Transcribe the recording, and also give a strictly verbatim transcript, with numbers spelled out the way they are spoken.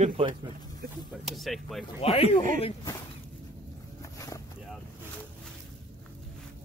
Good placement. It's a safe placement. Why are you holding? Yeah, I'll just do this.